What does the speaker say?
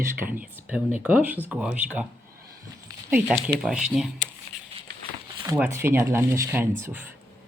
Mieszkaniec. Pełny kosz, zgłoś go. No i takie właśnie ułatwienia dla mieszkańców.